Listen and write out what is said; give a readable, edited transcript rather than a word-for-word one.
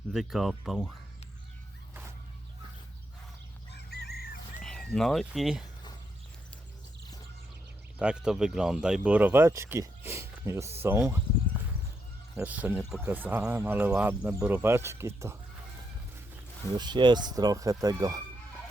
Wykopał. No i tak to wygląda. I boróweczki już są. Jeszcze nie pokazałem, ale ładne boróweczki to już jest trochę tego.